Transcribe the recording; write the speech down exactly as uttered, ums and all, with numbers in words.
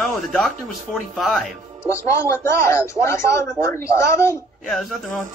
No, the doctor was forty-five. What's wrong with that? Yeah, twenty-five to thirty-seven? Yeah, there's nothing wrong.